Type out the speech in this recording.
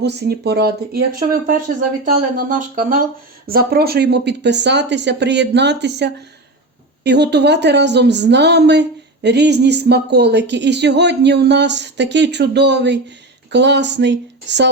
Бабусині поради. І якщо ви вперше завітали на наш канал, запрошуємо підписатися, приєднатися і готувати разом з нами різні смаколики. І сьогодні у нас такий чудовий, класний салат.